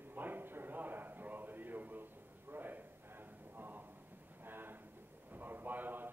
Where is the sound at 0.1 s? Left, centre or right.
Right.